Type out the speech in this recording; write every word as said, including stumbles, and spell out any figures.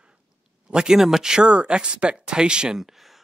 Like in a mature expectation.